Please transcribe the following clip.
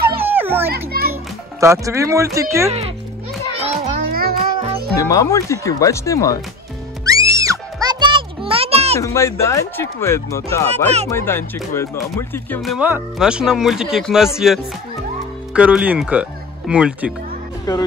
Мультики. Татові мультики? Нема мультиків, бач, нема. Майданчик, майданчик. Майданчик видно, та, бач, майданчик видно, а мультиків нема. Нащо нам мультики, як в нас є Каролінка? Мультик.